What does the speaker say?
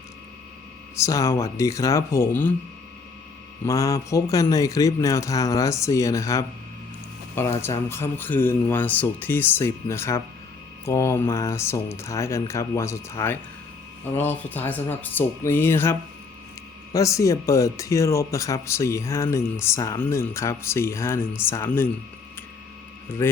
สวัสดีครับผม มาพบกันในคลิปแนวทางรัสเซียนะครับ ประจำค่ำคืนวันศุกร์ที่ 10 นะครับ ก็มาส่งท้ายกันครับวันสุดท้าย รอบสุดท้ายสำหรับศุกร์นี้นะครับ รัสเซียเปิดที่ลบนะครับ 45131 ครับ 45131